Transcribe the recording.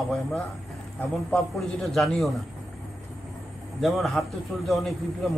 হয়। আমরা এমন পাপ করি যেটা জানিও না। যেমন হাঁটতে চলতে অনেক পিঁপড়া।